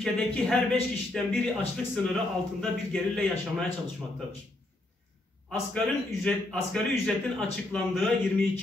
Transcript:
Ülkedeki her 5 kişiden biri açlık sınırı altında bir gelirle yaşamaya çalışmaktadır. Asgari ücretin açıklandığı 22.